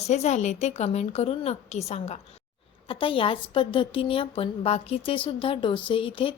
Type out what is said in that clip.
कसे झाले ते कमेंट करून नक्की सांगा. आता याच पद्धतीने आपण बाकीचे सुद्धा डोसे इथे.